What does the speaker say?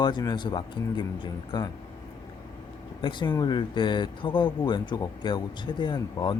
모아지면서 막히는 게 문제니까 백스윙 올릴 때 턱하고 왼쪽 어깨하고 최대한 먼.